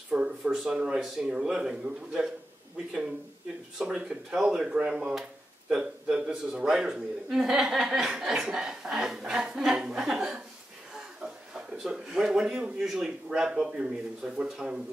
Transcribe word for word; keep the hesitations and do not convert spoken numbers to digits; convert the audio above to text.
For, for Sunrise Senior Living, that we can, somebody could tell their grandma that, that this is a writers' meeting. So when, when do you usually wrap up your meetings? Like what time?